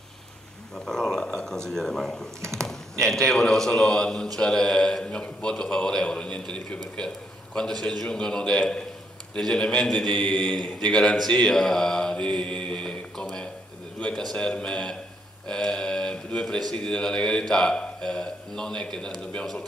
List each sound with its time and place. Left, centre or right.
0.7 s speech: centre
11.6 s mantra: centre
13.9 s speech: centre